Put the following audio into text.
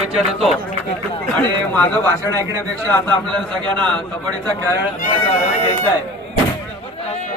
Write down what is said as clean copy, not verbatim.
शुभेच्छा देतो आणि माझं भाषण ऐकण्यापेक्षा आता आपल्याला सगळ्यांना कबड्डीचा खेळ रस घ्यायचा आहे.